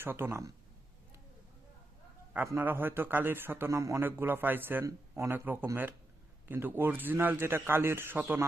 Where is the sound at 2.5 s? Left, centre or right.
Right.